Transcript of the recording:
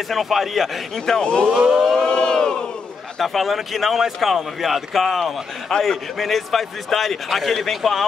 Você não faria. Então, tá falando que não, mas calma, viado, calma. Aí, Menezes faz freestyle, aquele vem com a